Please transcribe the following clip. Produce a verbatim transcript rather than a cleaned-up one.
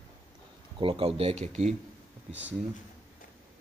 Vou colocar o deck aqui, a piscina.